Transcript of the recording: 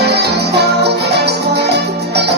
(no speech)